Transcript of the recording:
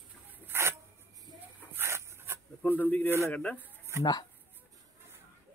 Phone tone বিক্রি হলো একটা? না।